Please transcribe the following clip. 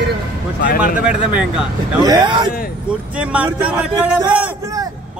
కుర్చీ మడత పెడదామే ఇంకా. కుర్చీ మడత పెట్టడమే.